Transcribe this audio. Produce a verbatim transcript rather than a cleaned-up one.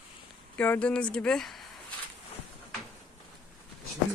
Gördüğünüz gibi. İşimiz.